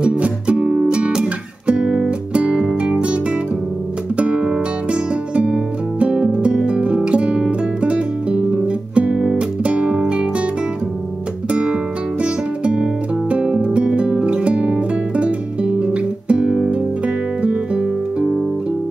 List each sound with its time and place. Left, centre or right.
0.0 s music: right
12.2 s music: right